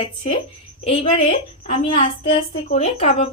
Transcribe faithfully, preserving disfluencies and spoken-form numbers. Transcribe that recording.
গেছে। এইবারে আমি আস্তে আস্তে করে কাবাব।